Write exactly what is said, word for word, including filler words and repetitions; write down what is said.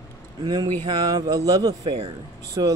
And then we have a love affair. So a